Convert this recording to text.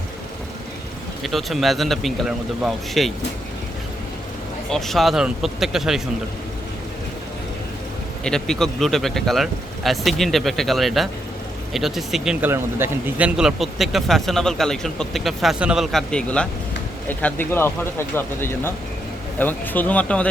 এটা হচ্ছে magenta pink কালারের মধ্যে, বাও সেই অসাধারণ, প্রত্যেকটা শাড়ি সুন্দর। এটা পিকক ব্লু টাইপের একটা কালার, আর সি গ্রিন টাইপের একটা কালার। এটা হচ্ছে সি গ্রিন কালারের মধ্যে। দেখেন ডিজাইনগুলো প্রত্যেকটা ফ্যাশনেবল কালেকশন, প্রত্যেকটা ফ্যাশনেবল খাদ্য এগুলা। এই খাদ্যগুলো অফারে থাকবে আপনাদের জন্য এবং শুধুমাত্র আমাদের।